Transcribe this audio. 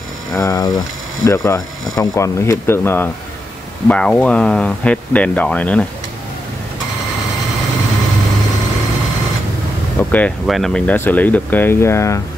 được rồi, nó không còn cái hiện tượng là báo hết đèn đỏ này nữa này. Ok, vậy là mình đã xử lý được cái.